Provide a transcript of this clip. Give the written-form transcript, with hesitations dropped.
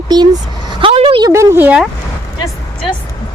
Philippines. How long you been here? Just.